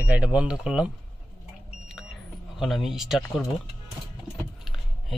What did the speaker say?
গাড়িটা বন্ধ করলাম, এখন আমি স্টার্ট করব। এই।